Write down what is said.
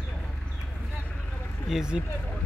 ये जिप।